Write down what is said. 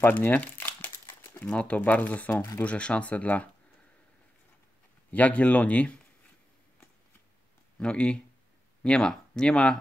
Padnie, no to bardzo są duże szanse dla Jagiellonii. No i nie ma. Nie ma.